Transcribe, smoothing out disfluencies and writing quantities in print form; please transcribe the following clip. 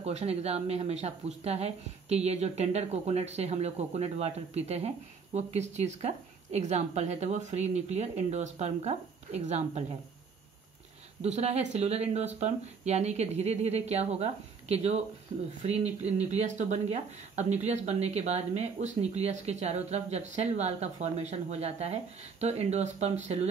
Question exam में हमेशा पूछता है कि ये जो टेंडर कोकोनट से हम लोग कोकोनट वाटर पीते हैं वो किस चीज़ का एग्जाम्पल है, तो वो free nuclear endosperm का एग्जाम्पल है। दूसरा है सेलुलर एंडोस्पर्म, यानी कि धीरे धीरे क्या होगा कि जो फ्री न्यूक्लियस तो बन गया, अब न्यूक्लियस बनने के बाद में उस न्यूक्लियस के चारों तरफ जब सेल वाल का फॉर्मेशन हो जाता है तो एंडोस्पर्म सेलुलर।